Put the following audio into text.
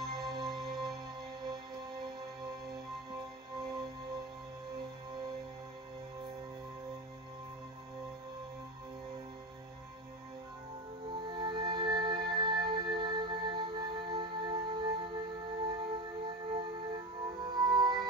(no speech)